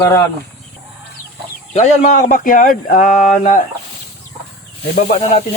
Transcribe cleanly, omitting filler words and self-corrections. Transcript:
Karan. So ayan mga kabakyard, naibaba na natin.